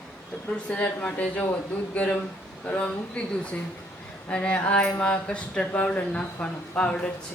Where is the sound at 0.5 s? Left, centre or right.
Left.